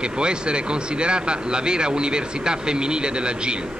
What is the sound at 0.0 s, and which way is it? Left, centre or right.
Speech, right.